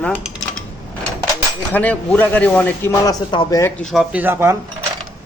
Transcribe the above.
না। এখানে গুড়া গাড়ি অনেকটি মাল আছে, তবে একটি সবটি জাপান।